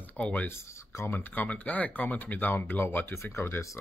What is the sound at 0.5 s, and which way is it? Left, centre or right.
Speech, left.